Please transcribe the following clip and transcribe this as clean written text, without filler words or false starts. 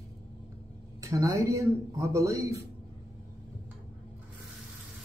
Canadian, I believe.